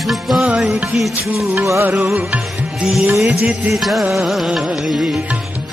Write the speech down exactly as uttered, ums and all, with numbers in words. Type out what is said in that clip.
পাই কিছু আরো দিয়ে যেতে চাই।